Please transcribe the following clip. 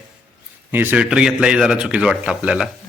हे स्वेटर घेतला, हे जरा चुकीचं वाटतं आपल्याला.